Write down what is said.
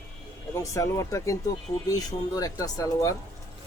এবং সালোয়ারটা কিন্তু খুবই সুন্দর একটা সালোয়ার।